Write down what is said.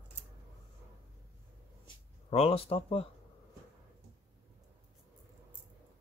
Roller stopper.